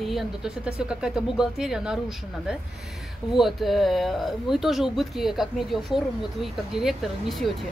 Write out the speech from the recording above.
Аренду, то есть это все какая-то бухгалтерия нарушена, да? Вот, мы тоже убытки, как медиафорум, вот вы как директор несете.